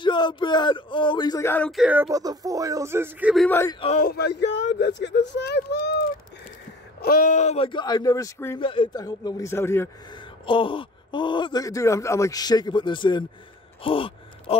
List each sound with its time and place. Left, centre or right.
0.0 s speech: centre
3.4 s a man's voice: centre
3.8 s speech: left
7.0 s a man's voice: left; by 10.2 s centre
10.4 s speech: left
13.8 s gasp: left